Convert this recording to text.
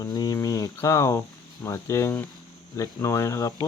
วันนี้มีข้าวมาแจ้งเล็กน้อยนะครับผม